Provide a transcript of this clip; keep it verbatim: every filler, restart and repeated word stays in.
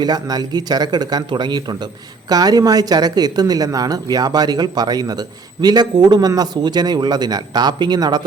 വില നൽകി ചരക്കെടുക്കാൻ തുടങ്ങിയിട്ടുണ്ട്. കാര്യമായ ചരക്ക് എത്തുന്നില്ലെന്നാണ് വ്യാപാരികൾ പറയുന്നത്. വില കൂടുമെന്ന സൂചനയുള്ളതിനാൽ ടാപ്പിംഗ് നടത്തുന്ന.